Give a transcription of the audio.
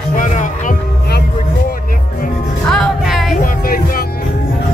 But I'm recording this one. Okay. You want to say something?